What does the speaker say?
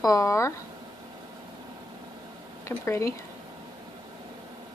Far. Looking pretty.